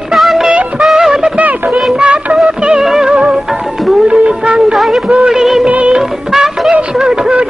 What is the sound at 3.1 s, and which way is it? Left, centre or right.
Music, right.